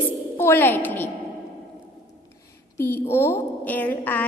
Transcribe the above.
Politely. POLITELY.